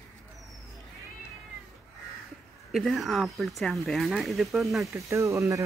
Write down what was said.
ഇത് ആപ്പിൾ ചാമ്പയാണ്. ഇതിപ്പോൾ നട്ടിട്ട് 1.5